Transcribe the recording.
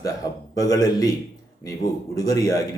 ಹಬ್ಬಗಳಲ್ಲಿ ನೀವು ಉಡುಗೊರೆಯಾಗಿ.